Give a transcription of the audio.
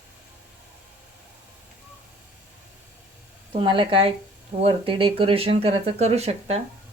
तुम्हाला काय वरती डेकोरेशन करायचं करू शकता.